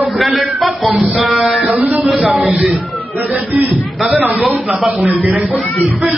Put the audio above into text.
N'allez pas comme ça vous amuser. Dans un endroit où tu n'as pas ton intérêt, il faut quitter.